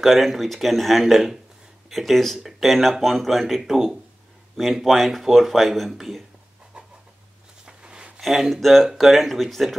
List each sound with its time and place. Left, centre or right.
0.0 s speech: centre
7.6 s a sound: centre
8.2 s speech: centre